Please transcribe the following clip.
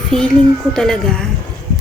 Feeling ko talaga,